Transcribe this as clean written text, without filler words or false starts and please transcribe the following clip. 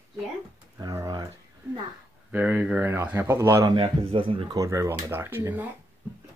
Yeah. All right. No. Very, very nice. I'm going to pop the light on now because it doesn't record very well in the dark, chicken.